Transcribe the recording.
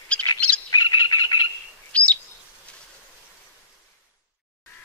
(no speech)